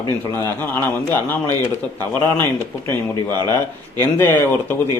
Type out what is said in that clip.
அப்படின்னு சொன்னதாக. ஆனால் வந்து அண்ணாமலை எடுத்த தவறான இந்த கூட்டணி முடிவால் எந்த ஒரு தொகுதி.